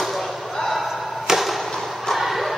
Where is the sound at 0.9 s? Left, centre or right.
Centre.